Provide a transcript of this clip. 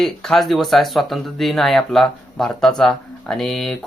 खास दिवस आहे, स्वातंत्र्य दिन आहे आपला भारताचा आणि.